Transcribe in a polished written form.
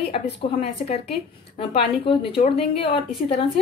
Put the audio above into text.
अब इसको हम ऐसे करके पानी को निचोड़ देंगे और इसी तरह से।